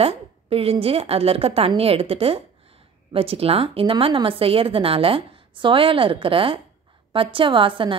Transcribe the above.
பிழிஞ்சு அதில் இருக்க தண்ணியை எடுத்துகிட்டு வச்சுக்கலாம். இந்த மாதிரி நம்ம செய்யறதுனால சோயாவில் இருக்கிற பச்சை வாசனை.